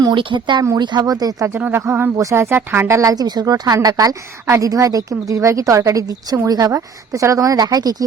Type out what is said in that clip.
মুড়ি খেতে আর মুড়ি খাবো, তার জন্য দেখো এখন বসে আছে। আর ঠান্ডা লাগছে, বিশেষ করে ঠান্ডা কাল। আর দিদিভাই দেখি, দিদিভাই কি তরকারি দিচ্ছে মুড়ি খাবার। তো চলো তোমাদের দেখাই কি কি।